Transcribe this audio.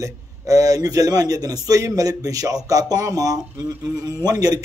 Nyu viɛlli maa n-nyɛ dini, so yi mali binshɛɣu ka a kpaŋ amaŋa m-mɔni nyɛ di.